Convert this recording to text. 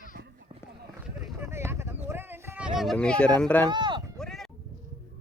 ரெண்டு மீச 2 ரன்.